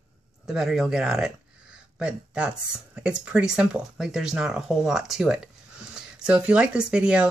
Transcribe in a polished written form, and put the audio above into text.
the better you'll get at it. But it's pretty simple. Like, there's not a whole lot to it. So if you like this video,